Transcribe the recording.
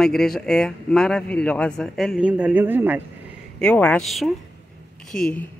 A igreja é maravilhosa, é linda, linda demais. Eu acho que